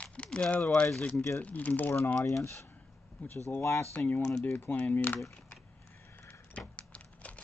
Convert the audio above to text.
Yeah, otherwise you can bore an audience, which is the last thing you want to do playing music.